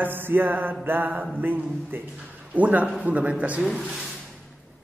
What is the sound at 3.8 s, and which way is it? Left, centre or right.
Speech, centre.